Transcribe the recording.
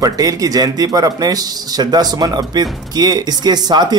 पटेल की जयंती पर अपने श्रद्धा सुमन अर्पित किए। इसके साथ ही।